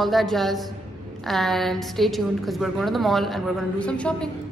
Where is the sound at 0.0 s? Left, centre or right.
Centre.